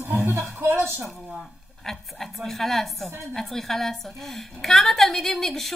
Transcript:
זוכרת אותך כל השבוע. את צריכה לעשות, את צריכה לעשות. כמה תלמידים ניגשו?